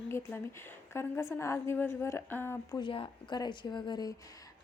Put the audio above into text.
घेतला मी, कारण कसं ना आज दिवसभर पूजा करायची वगैरे.